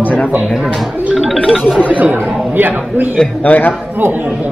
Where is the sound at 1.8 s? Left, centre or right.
Right.